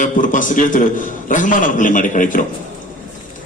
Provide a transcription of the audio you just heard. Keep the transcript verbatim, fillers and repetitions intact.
பொறுப்பாசிரியர் திரு ரஹ்மான் அவர்களை மேடைக்கு அழைக்கிறோம்.